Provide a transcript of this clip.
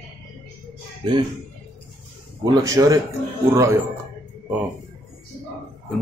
إيه؟ بقول لك شارك قول رأيك.